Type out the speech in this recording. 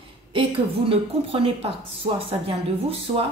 Et que vous ne comprenez pas, soit ça vient de vous, soit